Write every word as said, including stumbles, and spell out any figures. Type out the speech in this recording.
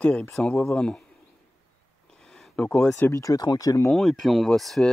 Terrible, ça envoie vraiment. Donc on va s'y habituer tranquillement et puis on va se faire.